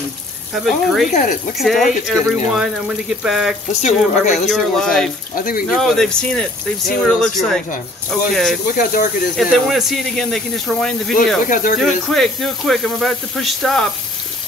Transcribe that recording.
Have a great Look at it. Look how dark day, it's getting now. everyone. I'm going to get back to Let's do it one, okay, let's do my regular it one more life. time. I think we can do better. No, they've seen it. They've seen what it looks like. Okay. Look how dark it is now. If they want to see it again, they can just rewind the video. Look how dark it is. Do it quick. Do it quick. I'm about to push stop.